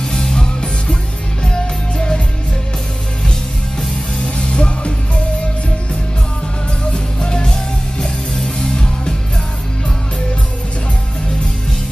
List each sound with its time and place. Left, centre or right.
0.1 s music: left
4.2 s music: left
6.9 s music: left